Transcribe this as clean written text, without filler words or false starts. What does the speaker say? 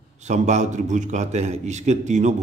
समबाहु त्रिभुज कहते हैं। इसके तीनों।